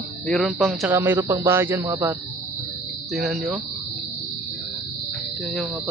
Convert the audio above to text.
Tsaka mayroon pang bahay dyan, mga par. Tingnan nyo. Tingnan nyo, mga par.